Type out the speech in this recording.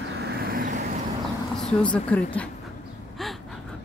Все закрыто.